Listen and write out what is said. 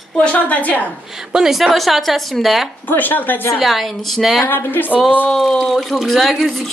Boşaltacağım. Bunun içine boşaltacağız şimdi. Boşaltacağım. Sülahinin içine. Alabilirsiniz. Oo, çok güzel gözüküyor.